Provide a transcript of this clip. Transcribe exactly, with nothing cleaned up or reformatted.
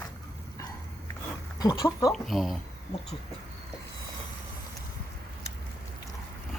불 켰어? 어. 못 켰어.